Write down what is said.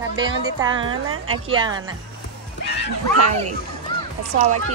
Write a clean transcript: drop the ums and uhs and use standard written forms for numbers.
Saber onde tá a Ana? Aqui a Ana. Tá ali. Pessoal, aqui.